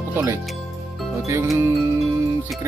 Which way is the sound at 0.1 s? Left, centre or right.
Centre.